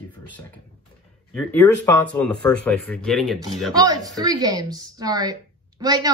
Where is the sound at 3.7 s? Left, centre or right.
Centre.